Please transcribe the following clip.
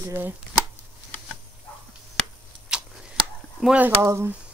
Today. More like all of them.